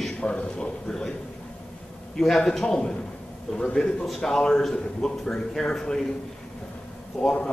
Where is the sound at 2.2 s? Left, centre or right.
Centre.